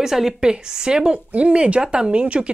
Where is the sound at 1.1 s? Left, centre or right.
Right.